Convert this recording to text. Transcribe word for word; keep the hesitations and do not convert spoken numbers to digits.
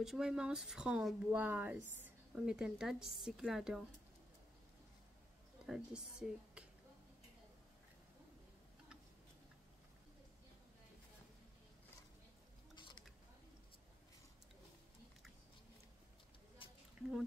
Je mange framboise. On met un tas de sucre là-dedans. Tas de sucre. Bon.